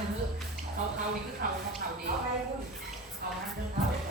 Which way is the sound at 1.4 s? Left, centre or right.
Right.